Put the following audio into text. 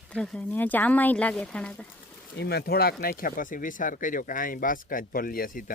ને હજી આમાંય લાગે થાણા તો. એમાં થોડાક નાખ્યા પછી વિચાર કર્યો કે અહીં બાસકા જ ભરી લ્યા સીધા.